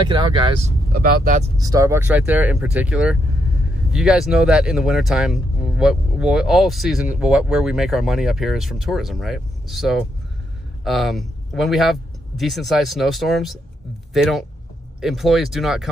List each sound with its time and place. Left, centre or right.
0.0 s speech: centre
0.9 s speech: right
1.6 s speech: centre